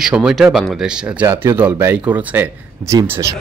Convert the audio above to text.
সময়টা বাংলাদেশ জাতীয় দল ব্যয় করেছে জিম সেশন।